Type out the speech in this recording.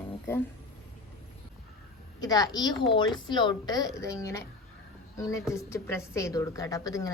നിങ്ങൾക്ക് ഇതാ ഈ ഹോൾസിലോട്ട് ഇതിങ്ങനെ ഇങ്ങനെ ജസ്റ്റ് പ്രസ് ചെയ്ത് കൊടുക്കുക കേട്ടോ. അപ്പോൾ ഇതിങ്ങനെ.